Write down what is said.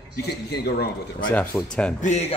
You can't go wrong with it, right? It's absolute 10. Big.